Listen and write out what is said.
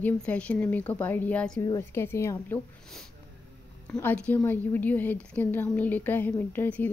Fashion and makeup ideas. Viewers, कैसे हैं आप लोग? आज की हमारी वीडियो है जिसके अंदर हम लोग लेकर आए हैं विंटर सीजन।